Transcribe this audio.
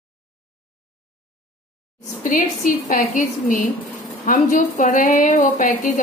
Spreadsheet package में हम जो पढ़ रहे हैं वो पैकेज।